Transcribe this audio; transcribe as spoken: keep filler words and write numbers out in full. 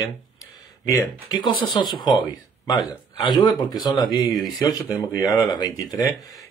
Bien, ¿qué cosas son sus hobbies? Vaya, ayude porque son las diez y dieciocho, tenemos que llegar a las veintitrés.